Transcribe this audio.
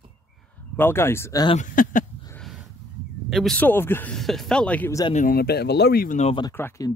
Well, guys, it was sort of, it felt like it was ending on a bit of a low, even though I've had a cracking